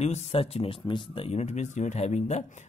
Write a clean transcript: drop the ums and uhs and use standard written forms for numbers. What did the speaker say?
Such units means the unit means unit having the